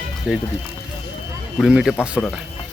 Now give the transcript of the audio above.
সেইটা দিই 20 মিনিটে 500 টাকা।